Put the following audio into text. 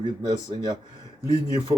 Віднесення лінії фронту.